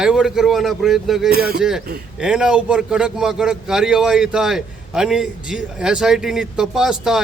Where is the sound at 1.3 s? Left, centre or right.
Right.